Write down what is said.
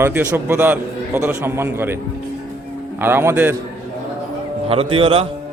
ভারতীয় সভ্যতার কতটা সম্মান করে, আর আমাদের ভারতীয়রা।